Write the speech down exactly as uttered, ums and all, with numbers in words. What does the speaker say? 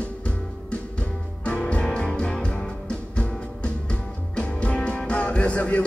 I guess if you.